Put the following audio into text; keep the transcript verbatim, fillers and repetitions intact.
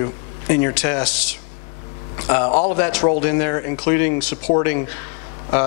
In your tests. Uh, all of that's rolled in there, including supporting